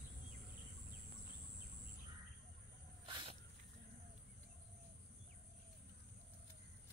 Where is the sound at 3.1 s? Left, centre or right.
Centre.